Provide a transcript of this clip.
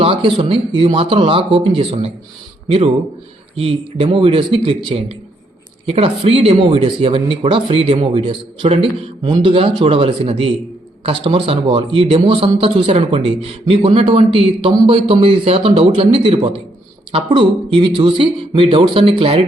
Lock వేసి ఉన్నాయి, ఇవి మాత్రం లాక్ ఓపెన్ చేసి ఉన్నాయి. మీరు ఈ డెమో వీడియోస్ని క్లిక్ చేయండి. ఇక్కడ free demo videos, ఇవన్నీ కూడా free demo videos. చూడండి, ముందుగా చూడవలసినది కస్టమర్స్ అనుభవాలు. ఈ డెమోస్ అంతా చూశారనుకోండి, మీకున్నటువంటి 99% డౌట్లన్నీ తీరిపోతాయి. అప్పుడు ఇవి చూసి మీ డౌట్స్ అన్ని క్లారిటీ.